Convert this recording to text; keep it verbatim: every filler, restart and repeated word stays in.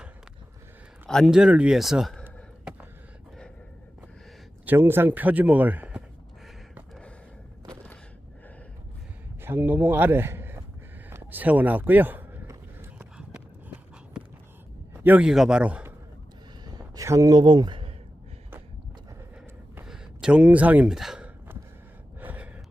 안전을 위해서 정상 표지목을 향로봉 아래 세워놨고요. 여기가 바로 향로봉 정상입니다.